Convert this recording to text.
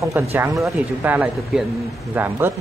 Không cần tráng nữa thì chúng ta lại thực hiện giảm bớt.